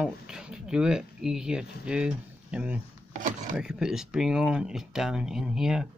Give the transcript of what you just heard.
To do it easier to do. Where you put the spring on is down in here.